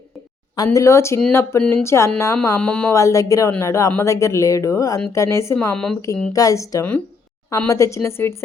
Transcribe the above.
అందులో చిన్నప్పటి నుంచి అన్న మా అమ్మమ్మ వాళ్ళ దగ్గరే ఉన్నాడు, అమ్మ దగ్గర లేడు. అందుకనేసి మా అమ్మమ్మకి ఇంకా ఇష్టం. అమ్మ తెచ్చిన స్వీట్స్.